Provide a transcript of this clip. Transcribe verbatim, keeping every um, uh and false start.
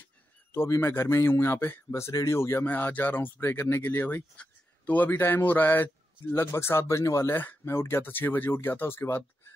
तो अभी मैं घर में ही हूँ यहाँ पे, बस रेडी हो गया, मैं आज जा रहा हूँ स्प्रे करने के लिए भाई। तो अभी टाइम हो रहा है लगभग सात बजने वाला है। मैं उठ गया था छः बजे उठ गया था, उसके बाद।